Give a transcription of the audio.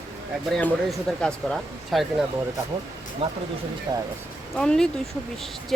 একবারে এমব্রয়ডারি সুতার কাজ করা, 3.5 হাত বহরের কাপড়, মাত্র 220 টাকা গজ। অনলি 220।